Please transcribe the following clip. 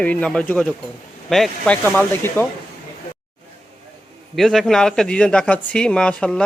এই নাম্বারে যোগাযোগ করুন। ভাই, কয়েকটা মাল দেখি তো। বেশ, এখন আরেকটা ডিজাইন দেখাচ্ছি, মাশাআল্লাহ।